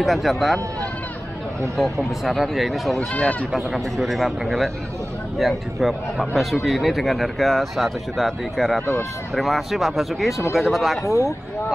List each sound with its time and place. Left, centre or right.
0.0 s speech: centre
1.8 s speech: centre
3.0 s speech: centre
3.5 s speech: centre
11.1 s speech: left